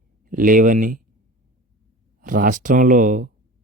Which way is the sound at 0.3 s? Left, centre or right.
Right.